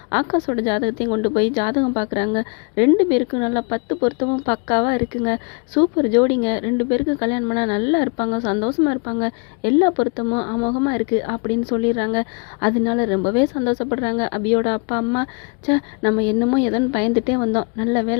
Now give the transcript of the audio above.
ஆகாஷோட ஜாதகத்தையும் கொண்டு போய் ஜாதகம் பார்க்குறாங்க. ரெண்டு பேருக்கும் நல்லா 10 பொருத்தமும் பக்காவாக இருக்குங்க. சூப்பர் ஜோடிங்க. ரெண்டு பேருக்கும் கல்யாணம் பண்ணால் நல்லா இருப்பாங்க, சந்தோஷமாக இருப்பாங்க, எல்லா பொருத்தமும் அமோகமாக இருக்குது அப்படின்னு சொல்லிடுறாங்க. அதனால ரொம்பவே சந்தோஷப்படுறாங்க அபியோட அப்பா அம்மா. ச்சே, நம்ம என்னமோ எதன்னு பயந்துட்டே வந்தோம், நல்ல வேளை.